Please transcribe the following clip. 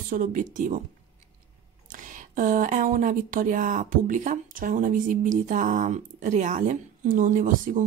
L'obiettivo. È una vittoria pubblica, cioè una visibilità reale, non nei vostri confronti.